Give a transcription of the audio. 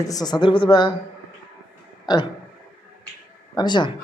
ছাদের উপরে আয় তানিশা।